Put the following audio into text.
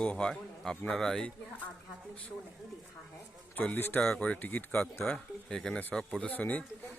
হয়। আপনারা এই 40 টাকা করে টিকিট কাটতে হয়। এখানে সব প্রদর্শনী।